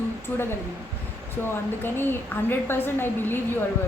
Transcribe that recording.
చూడగలిగినాం. So అందుకని 100% I believe your.